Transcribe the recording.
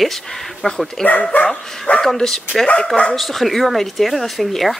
Is. Maar goed, in ieder geval. Ik kan rustig een uur mediteren, dat vind ik niet erg.